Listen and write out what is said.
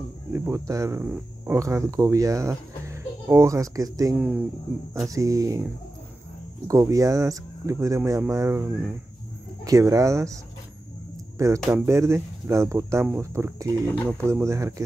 Botar hojas gobiadas, hojas que estén así gobiadas, le podríamos llamar quebradas, pero están verdes, las botamos porque no podemos dejar que